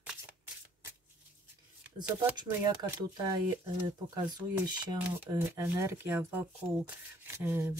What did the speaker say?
Zobaczmy, jaka tutaj pokazuje się energia wokół.